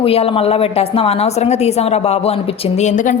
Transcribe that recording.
ఉయ్యాల మళ్ళా పెట్టేస్తున్నాం, అనవసరంగా తీసాంరా బాబు అనిపించింది. ఎందుకంటే.